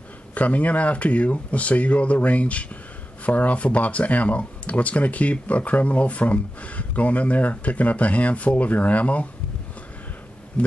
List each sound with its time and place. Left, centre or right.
0.3 s speech: left